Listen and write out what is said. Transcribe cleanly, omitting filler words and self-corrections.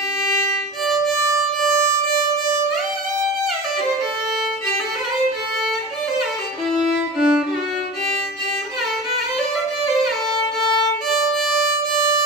(no speech)